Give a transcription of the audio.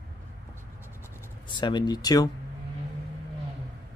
72.